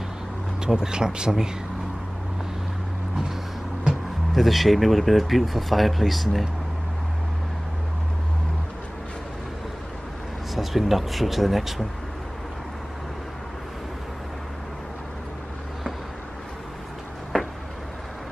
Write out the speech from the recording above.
Don't want the claps on me. Another shame, there would have been a beautiful fireplace in there. So that's been knocked through to the next one.